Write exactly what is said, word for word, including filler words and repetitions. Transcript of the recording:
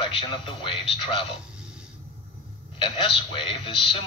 Direction of the wave's travel. An S wave is similar.